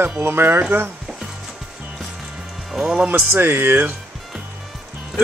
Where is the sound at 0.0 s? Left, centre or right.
Right.